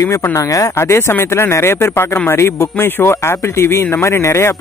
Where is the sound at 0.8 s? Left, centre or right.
Left.